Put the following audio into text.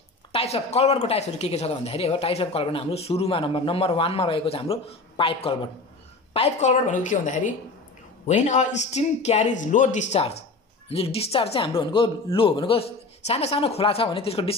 Types of कल्भर्टको टाइप्सहरू के के छ त भन्दाखेरि अब types of culvert हाम्रो सुरुमा नम्बर वानमा रहेको छ हाम्रो pipe culvert. Pipe culvert भनेको के भन्दाखेरि when a stream carries low discharge, discharge चाहिँ हाम्रो भनेको लो भनेको सानो सानो खोला छ भने त्यसको।